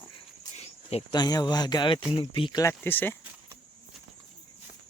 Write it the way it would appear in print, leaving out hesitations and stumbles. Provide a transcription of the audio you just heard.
એક તો અહીંયા વાઘ આવે તેની બીક લાગતી છે.